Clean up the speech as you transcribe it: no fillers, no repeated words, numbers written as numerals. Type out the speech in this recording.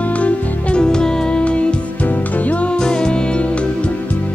And life your way.